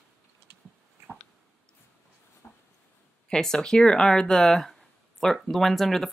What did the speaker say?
Okay, so here are the ones under the